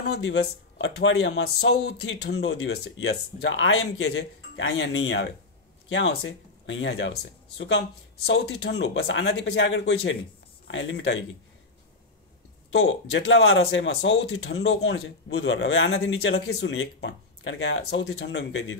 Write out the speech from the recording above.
દિવસ અઠવાડિયામાં સૌથી ઠંડો દિવસ છે. યસ, જો આ એમ કહે છે કે અહીંયા નહીં આવે, ક્યાં આવશે? અહીંયા જ આવશે. શું કામ? સૌથી ઠંડો, બસ આનાથી પછી આગળ કોઈ છે નહીં, અહીંયા લિમિટ આવી ગઈ. તો જેટલા વાર હશે એમાં સૌથી ઠંડો કોણ છે? બુધવાર. હવે આનાથી નીચે લખીશું ને એક પણ, કારણ કે આ સૌથી ઠંડો એમ કહી દીધો.